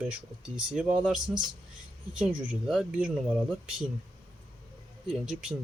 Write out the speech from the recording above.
5 volt DC'ye bağlarsınız. İkinci ucu da 1 numaralı pin. Birinci pin.